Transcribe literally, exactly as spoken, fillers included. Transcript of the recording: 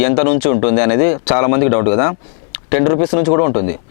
ఎంత నుంచి ఉంటుంది అనేది చాలా మందికి డౌట్ కదా. టెన్ రూపీస్ నుంచి కూడా ఉంటుంది.